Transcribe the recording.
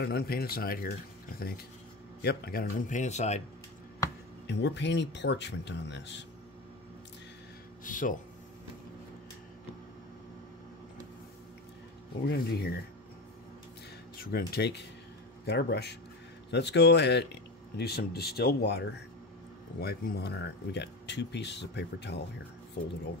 An unpainted side here, I think. Yep, I got an unpainted side. And we're painting parchment on this. So, what we're going to do here is we're going to take, got our brush. Let's go ahead and do some distilled water. Wipe them on our, we got two pieces of paper towel here folded over.